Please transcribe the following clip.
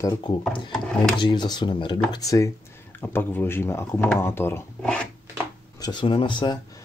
Baterku. Nejdřív zasuneme redukci a pak vložíme akumulátor. Přesuneme se.